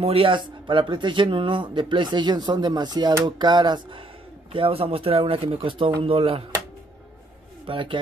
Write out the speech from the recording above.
Memorias para PlayStation 1 de PlayStation son demasiado caras. Te vamos a mostrar una que me costó $1 para que